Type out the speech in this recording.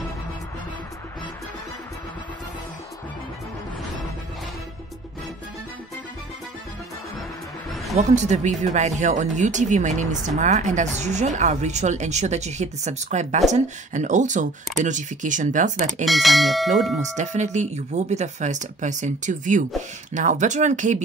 Welcome to the review right here on UTV. My name is Tamara, and as usual, our ritual, ensure that you hit the subscribe button and also the notification bell so that anytime we upload, most definitely you will be the first person to view. Now, veteran KB.